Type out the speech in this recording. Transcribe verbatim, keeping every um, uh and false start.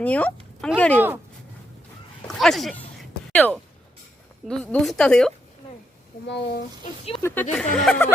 아니요? 한결이요. 아씨. 노, 노숙자세요? 고마워.